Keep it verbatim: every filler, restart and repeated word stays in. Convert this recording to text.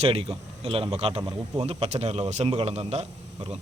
அடிக்கும். இதில் நம்ம காட்டுற மாதிரி உப்பு வந்து பச்சை நிறத்தில் ஒரு செம்பு கலந்துருந்தால் இருக்கும்.